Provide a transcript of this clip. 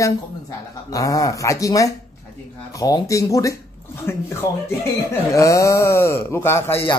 ยัง ครบ100,000แล้วครับ ขายจริงไหม ขายจริงครับ ของจริงพูดดิ ของจริง เออ ลูกค้าใครอยาก